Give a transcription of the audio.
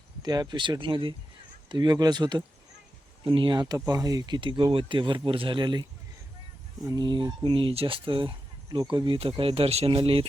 त्या एपिसोडमध्ये ते वेगळंच होतं. पण हे आता पहा, हे किती गवत ते भरपूर झालेलं आहे आणि कुणी जास्त लोक बी इथं काही दर्शनाला येत.